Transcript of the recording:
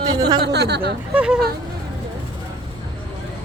뛰는 한국인들.